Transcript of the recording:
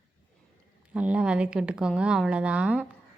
நல்லா வதக்கி விட்டுக்கோங்க. அவ்வளோதான்.